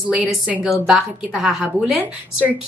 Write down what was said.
Latest single, Bakit Kita Hahabulin, Sir.